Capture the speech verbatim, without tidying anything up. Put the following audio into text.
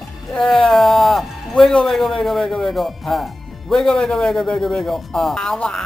Yeah! Wiggle, wiggle, wiggle, wiggle, wiggle. Ah. Wiggle, wiggle, wiggle, wiggle, wiggle. Ah.